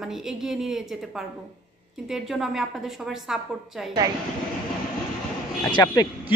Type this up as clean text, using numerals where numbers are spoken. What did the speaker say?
মানে এগিয়ে নিয়ে যেতে পারবো। কিন্তু এর জন্য আমি আপনাদের সবার সাপোর্ট চাই। আচ্ছা, আপনি কি